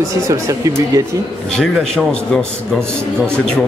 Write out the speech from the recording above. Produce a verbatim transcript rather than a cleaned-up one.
Aussi sur le circuit Bugatti. J'ai eu la chance dans, dans, dans cette journée.